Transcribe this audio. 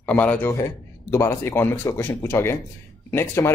हमारा जो है दोबारा से इकोनॉमिक्स का क्वेश्चन पूछा गया। नेक्स्ट हमारे।